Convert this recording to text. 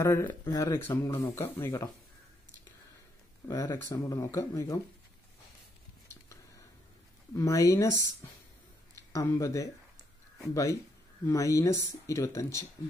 വേറൊരു എക്സാമ്പിൾ കൂടെ നോക്കാം, നോക്കിക്കോട്ടോ. വേറെ എക്സാമ്പിൾ കൂടെ നോക്കാം, നോക്കിക്കോ. -50 ബൈ -25.